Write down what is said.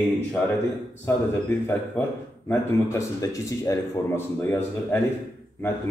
Eyni işarədir. Sadəcə bir fərq var. Mədd müttəsildə kiçik əlif formasında yazılır əlif. Mədd.